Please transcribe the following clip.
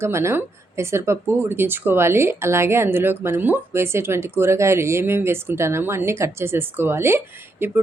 మనం పెసరపప్పు ఉడికించుకోవాలి. అలాగే అందులోకి మనము వేసేటువంటి కూరగాయలు ఏమేమి వేసుకుంటున్నామో అన్నీ కట్ చేసేసుకోవాలి. ఇప్పుడు.